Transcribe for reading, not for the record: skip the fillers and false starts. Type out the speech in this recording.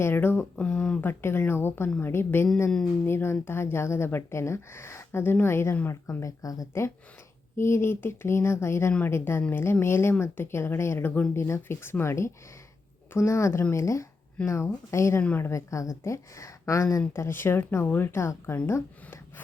ಎರಡು ಬಟ್ಟೆಗಳನ್ನ ಓಪನ್ ಮಾಡಿ ಬೆನ್ನಲ್ಲಿರುವಂತಹ ಜಾಗದ ಬಟ್ಟೆನ ಅದನ್ನು ಐರನ್ ಮಾಡ್ಕೊಬೇಕಾಗತ್ತೆ. ಈ ರೀತಿ ಕ್ಲೀನಾಗಿ ಐರನ್ ಮಾಡಿದ್ದಾದಮೇಲೆ ಮೇಲೆ ಮತ್ತು ಕೆಳಗಡೆ ಎರಡು ಗುಂಡಿನ ಫಿಕ್ಸ್ ಮಾಡಿ ಪುನಃ ಅದರ ಮೇಲೆ ನಾವು ಐರನ್ ಮಾಡಬೇಕಾಗತ್ತೆ. ಆನಂತರ ಶರ್ಟ್ನ ಉಲ್ಟಾ ಹಾಕ್ಕೊಂಡು.